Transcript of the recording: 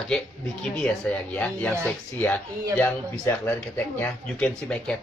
Pakai bikini ya sayang ya, yang seksi ya, yang bisa kelihatan keteknya. You can see my.